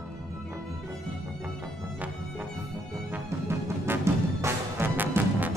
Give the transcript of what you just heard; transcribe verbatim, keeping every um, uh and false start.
(no speech)